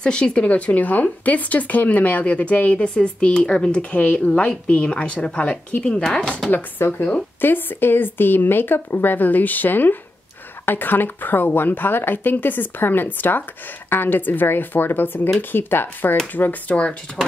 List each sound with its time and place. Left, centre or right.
0.0 s speech: centre
6.5 s speech: left